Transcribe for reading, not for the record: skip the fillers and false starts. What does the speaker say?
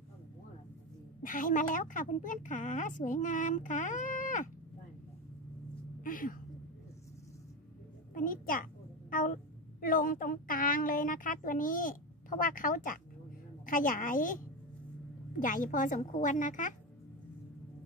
ได้มาแล้วค่ะเพื่อนๆค่ะสวยงามค่ะ อ้าว ป้านิดจะเอาลงตรงกลางเลยนะคะตัวนี้เพราะว่าเขาจะ ขยาย ใหญ่พอสมควรนะคะ